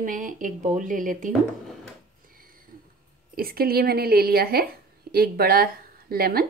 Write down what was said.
मैं एक बाउल ले लेती हूँ। इसके लिए मैंने ले लिया है एक बड़ा लेमन।